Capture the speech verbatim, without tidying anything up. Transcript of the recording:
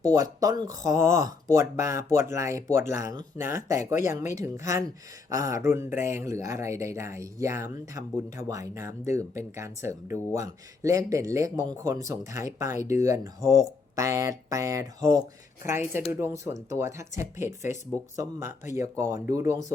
ปวดต้นคอ ปวดบ่า ปวดไหล่ ปวดหลังนะ แต่ก็ยังไม่ถึงขั้น รุนแรงหรืออะไรใดๆ ย้ำทำบุญถวายน้ำดื่มเป็นการเสริมดวง เลขเด่นเลขมงคลส่งท้ายปลายเดือน หก แปด แปด หก ใครจะดูดวงส่วนตัวทักแชทเพจ Facebook ส้มมะพยากรณ์ดูดวง